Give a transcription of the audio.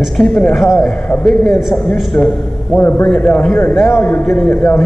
Is keeping it high. Our big men used to want to bring it down here. Now you're getting it down